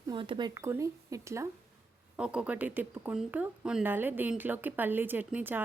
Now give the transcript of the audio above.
మూత పెట్టుకుని ఇట్లా ఒక్కొక్కటి తిప్పుకుంటూ ఉండాలి. దీంట్లోకి పల్లీ చట్నీ చాలా.